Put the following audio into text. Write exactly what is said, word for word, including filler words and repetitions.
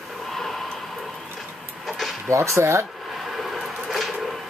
Blocks that.